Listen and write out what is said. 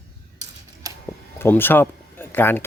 ผมชอบการ